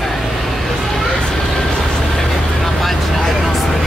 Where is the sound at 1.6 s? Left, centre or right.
Centre.